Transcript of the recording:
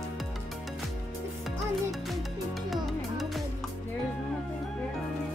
It's on the picture already. There's no.